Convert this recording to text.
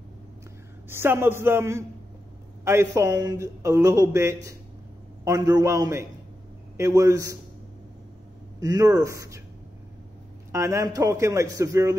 Some of them I found a little bit underwhelming. It was nerfed. And I'm talking like severely.